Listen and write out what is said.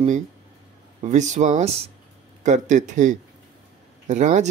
में विश्वास करते थे।